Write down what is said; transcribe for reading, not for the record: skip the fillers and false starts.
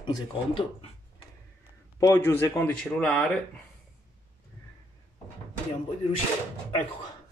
Un secondo. Poggio un secondo il cellulare. Vediamo un po' di riuscire. Ecco qua.